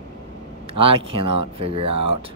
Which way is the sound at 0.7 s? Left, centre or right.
Centre.